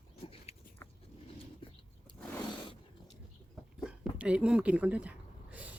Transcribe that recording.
ไอ้มุมกินก่อนเด้อจ้ะ